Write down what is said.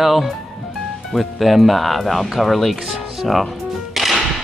With them valve cover leaks. So.